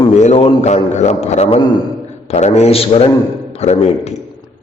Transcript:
மேலோன் காண்கதான் Paraman, Parameswaran, பரமேட்டி.